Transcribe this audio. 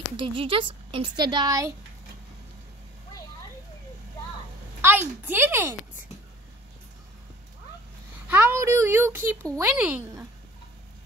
Did you just insta-die? Wait, how did you just die? I didn't! What? How do you keep winning?